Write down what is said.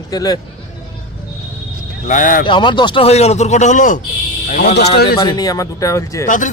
Liar. আমার 10টা হয়ে গেল, তোর কটা হলো? আমার 10টা হয়ে গেছে। পারিনি, আমার দুটা হচ্ছে। তাড়াতাড়ি।